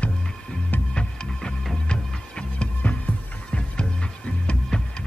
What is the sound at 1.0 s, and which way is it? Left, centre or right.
Music, left.